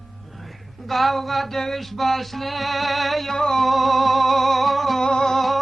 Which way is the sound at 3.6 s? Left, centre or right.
Centre.